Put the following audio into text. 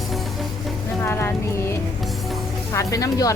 นะคะร้านนี้ ขาดเป็นน้ำหยอด